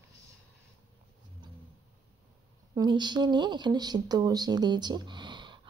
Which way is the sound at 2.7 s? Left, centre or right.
Centre.